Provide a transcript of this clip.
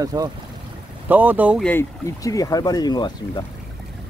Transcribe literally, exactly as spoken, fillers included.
그래서 더더욱 예, 입질이 활발해진 것 같습니다.